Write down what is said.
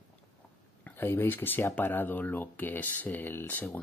Ahí veis que se ha parado lo que es el segundo.